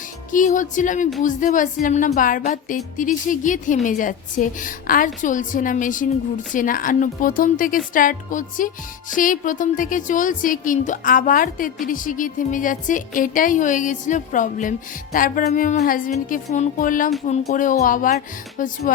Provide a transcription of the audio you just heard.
কি হচ্ছিলো আমি বুঝতে পারছিলাম না, বারবার 33-এ গিয়ে থেমে যাচ্ছে, আর চলছে না, মেশিন ঘুরছে না। আর প্রথম থেকে স্টার্ট করছি, সেই প্রথম থেকে চলছে, কিন্তু আবার 33-এ গিয়ে থেমে যাচ্ছে। এটাই হয়ে গেছিলো প্রবলেম। তারপর আমি আমার হাজব্যান্ডকে ফোন করলাম, ফোন করে ও আবার হচ্ছে।